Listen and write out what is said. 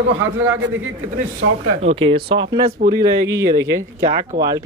को हाथ लगा के देखिए कितनी सॉफ्ट है। ओके, सॉफ्टनेस पूरी रहेगी। ये देखिए क्या क्वालिटी।